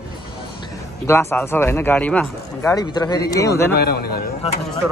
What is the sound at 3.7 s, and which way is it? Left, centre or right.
Speech, left.